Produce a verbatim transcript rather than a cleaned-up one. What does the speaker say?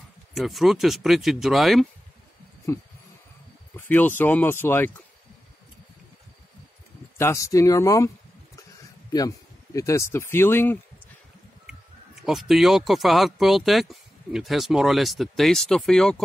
The fruit is pretty dry. Feels almost like dust in your mouth. Yeah, it has the feeling of the yolk of a hard-boiled egg. It has more or less the taste of a yolk.